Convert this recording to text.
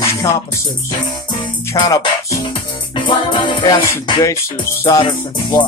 Compasses, cannabis, acid bases, solders and flux.